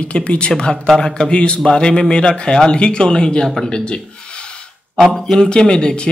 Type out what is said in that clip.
के पीछे भागता रहा, कभी इस बारे में मेरा ख्याल ही क्यों नहीं गया पंडित जी। अब इनके में देखिए।